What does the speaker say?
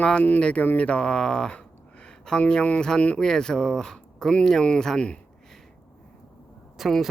광안대교입니다. 황령산 위에서 금령산.